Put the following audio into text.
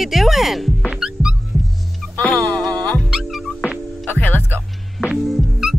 You doing? Aww. Okay, let's go.